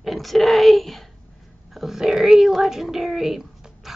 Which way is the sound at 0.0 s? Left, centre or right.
Centre.